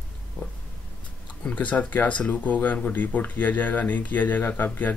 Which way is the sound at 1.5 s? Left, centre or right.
Left.